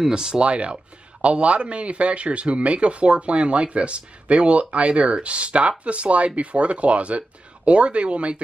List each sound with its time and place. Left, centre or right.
0.1 s speech: right
0.4 s speech: right